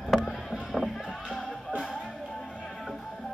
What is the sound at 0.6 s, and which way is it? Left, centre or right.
Music, centre.